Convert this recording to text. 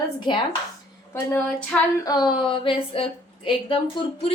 घ्या. पण छान एकदम कुरकुरीत.